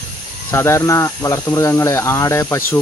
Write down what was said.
സാധാരണ വളർത്തുമൃഗങ്ങളെ ആട്, പശു,